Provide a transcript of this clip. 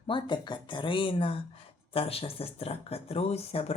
Мати Катерина, старша сестра Катруся,